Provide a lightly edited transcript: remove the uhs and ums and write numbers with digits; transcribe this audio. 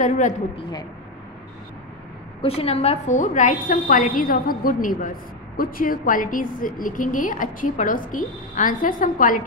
ज़रूरत होती है। Question number 4, write some qualities of a good neighbours. कुछ क्वालिटीज़ लिखेंगे अच्छे पड़ोस की। Answer, some quality.